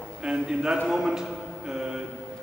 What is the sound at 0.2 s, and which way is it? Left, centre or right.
A man's voice, centre.